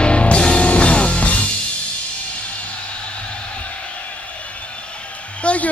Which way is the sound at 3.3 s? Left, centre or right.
Left.